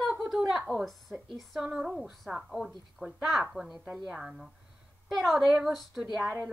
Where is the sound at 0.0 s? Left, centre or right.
Centre.